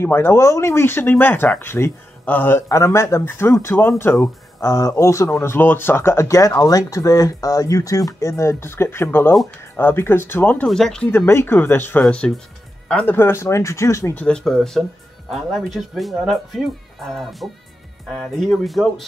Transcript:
You might know, I only recently met actually, and I met them through Toronto, also known as Lord Sucker. Again, I'll link to their YouTube in the description below, because Toronto is actually the maker of this fursuit and the person who introduced me to this person. Let me just bring that up for you. And here we go.